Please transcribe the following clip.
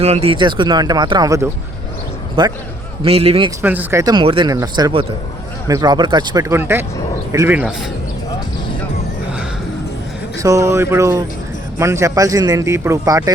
Loan తీసేసుకుందాం అంటే మాత్రం అవ్వదు. But me living ఎక్స్పెన్సెస్కి అయితే more than enough సరిపోతుంది. మీరు ప్రాపర్ ఖర్చు పెట్టుకుంటే it'll be enough. So ఇప్పుడు మనం చెప్పాల్సింది ఏంటి, ఇప్పుడు పార్ట్ టైం.